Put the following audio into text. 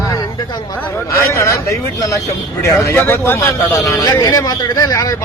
ಹೆಂಗ್ ಬೇಕಾ ಹಂಗ್ ಮಾತಾಡು. ಆಯ್ತಣ್ಣ, ದಯವಿಟ್ಟು ನನ್ನ ಕ್ಷಮಿಸ್ಬಿಡಿ ಅಣ್ಣ, ಯಾವತ್ತೂ ಮಾತಾಡಲ್ಲ ಅಣ್ಣ. ಇಲ್ಲ, ನೀನೇ ಮಾತಾಡಿದೆ ಇಲ್ಲ ಯಾರು.